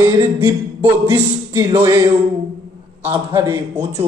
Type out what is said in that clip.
দিব্য দৃষ্টি লয়েও আধারে হোঁচট।